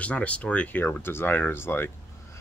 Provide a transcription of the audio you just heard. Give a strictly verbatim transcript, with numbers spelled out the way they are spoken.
There's not a story here where desire is like,